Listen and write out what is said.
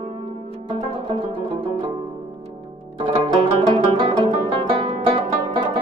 (no speech)